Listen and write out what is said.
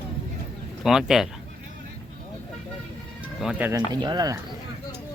73, 73 run થઈ ગયા લાલા.